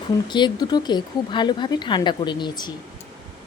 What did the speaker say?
এখন কেক দুটোকে খুব ভালোভাবে ঠান্ডা করে নিয়েছি।